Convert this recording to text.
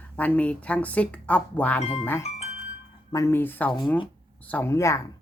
มันมีทั้ง Six of Wands เห็นไหม มันมีสองอย่าง